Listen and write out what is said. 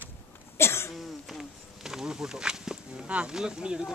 Full photo. நல்லா குனிஞ்சு எடுக்கணும்.